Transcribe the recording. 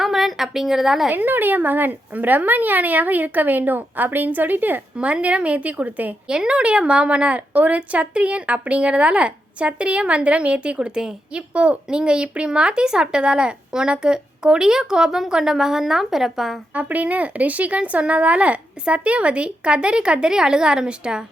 பிராமணன் அப்படிங்கிறதால என்னுடைய மகன் பிரம்மன் யானையாக இருக்க வேண்டும் அப்படின்னு சொல்லிட்டு மந்திரம் ஏற்றி கொடுத்தேன். என்னுடைய மாமனார் ஒரு சத்திரியன் அப்படிங்கிறதால சத்திரிய மந்திரம் ஏற்றி கொடுத்தேன். இப்போ நீங்க இப்படி மாத்தி சாப்பிட்டதால உனக்கு கொடிய கோபம் கொண்ட மகன்தான் பிறப்பான் அப்படின்னு ரிஷிகன் சொன்னதால சத்தியவதி கதறி கதறி அழுக ஆரம்பிச்சிட்டா.